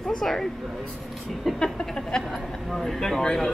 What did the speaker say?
Oh, sorry.